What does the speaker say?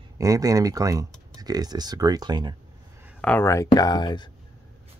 Anything to be clean. It's a great cleaner. All right, guys.